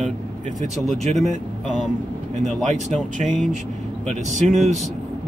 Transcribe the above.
If it's a legitimate and the lights don't change, but as soon as